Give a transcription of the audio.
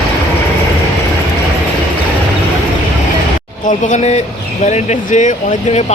কল্পকানে Valentine's day অনেকদিন।